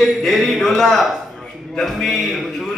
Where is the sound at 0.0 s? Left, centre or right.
Centre.